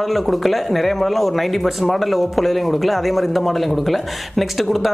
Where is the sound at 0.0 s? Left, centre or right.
Centre.